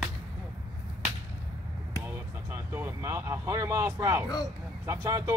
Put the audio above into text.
Pick the ball up. Stop trying to throw it 100 miles per hour. Stop trying to throw.